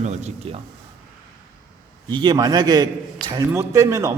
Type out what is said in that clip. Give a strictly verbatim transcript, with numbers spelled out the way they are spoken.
설명을 드릴게요. 이게 만약에 잘못되면.